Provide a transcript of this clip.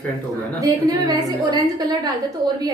हो गया ना। देखने में वैसे ऑरेंज कलर डालते तो और भी।